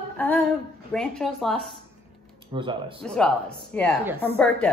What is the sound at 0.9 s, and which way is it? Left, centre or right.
Speech, centre.